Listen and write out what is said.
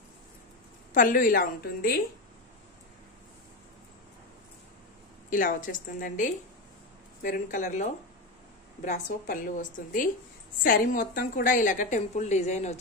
పళ్ళు ఇలా ఉంటుంది, ఇలా వచ్చేస్తుందండి. మెరూన్ కలర్లో బ్రాసో పళ్ళు వస్తుంది. శారీ మొత్తం కూడా ఇలాగ టెంపుల్ డిజైన్.